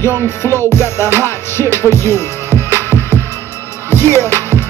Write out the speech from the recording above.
Young Flo got the hot shit for you. Yeah.